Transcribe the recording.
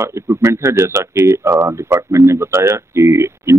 Equipment है, जैसा कि डिपार्टमेंट ने बताया कि।